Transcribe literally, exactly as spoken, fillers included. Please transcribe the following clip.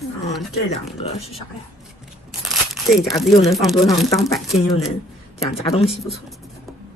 嗯，这两个是啥呀？这夹子又能放桌上当摆件，又能这样夹东西，不错。